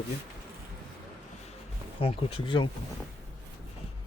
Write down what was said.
O, kluczyk wziął.